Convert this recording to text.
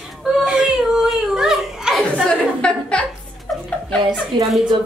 Ui, ui, ui. Yes, Pyramids of